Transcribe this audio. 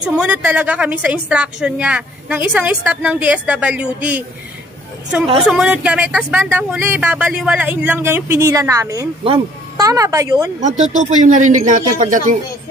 Sumunod talaga kami sa instruction niya ng isang staff ng DSWD. Sumunod kami, tas bandang huli, babaliwalain lang niya yung pinila namin. Ma'am, Tama ba yun? Ma'am, totoo po yung narinig natin pagdating.